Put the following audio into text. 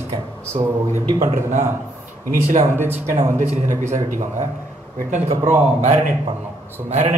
Chicken. So இது எப்படி பண்ணுறதுன்னா, இனிஷியலாக வந்து சிக்கனை வந்து சின்ன சின்ன பீஸாக வெட்டிக்கோங்க. வெட்டினதுக்கப்புறம் மேரினேட் பண்ணணும். So marinate.